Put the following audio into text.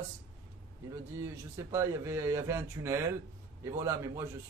Il lui dit, je sais pas, il y avait un tunnel, et voilà, mais moi je suis.